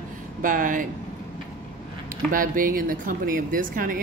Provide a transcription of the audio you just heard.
By being in the company of this kind of